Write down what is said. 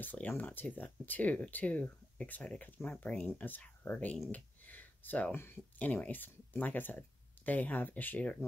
I'm not too excited because my brain is hurting. So, anyways, like I said, they have issued.